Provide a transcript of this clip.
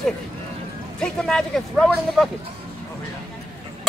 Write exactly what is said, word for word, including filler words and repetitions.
Take the magic and throw it in the bucket.